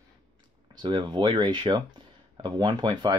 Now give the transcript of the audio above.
So we have a void ratio of 1.5